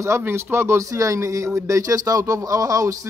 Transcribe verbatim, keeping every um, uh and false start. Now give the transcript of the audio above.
Having struggles here in, with they chased out of our house.